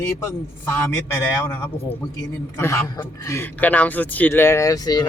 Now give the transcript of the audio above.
นี่เพิ่งซาเม็ดไปแล้วนะครับโอ้โหเมื่อกี้นี่กระหน่ำสุดขีด กระหนำสุดขีดเลยนะ FC.